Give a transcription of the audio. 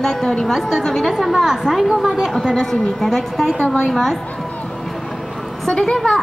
なっております。どうぞ皆様最後までお楽しみいただきたいと思います。それでは。